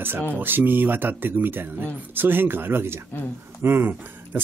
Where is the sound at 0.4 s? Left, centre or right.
Right.